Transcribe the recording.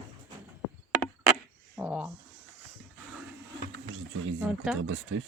О. Може, цю резинку Отак. треба з тої.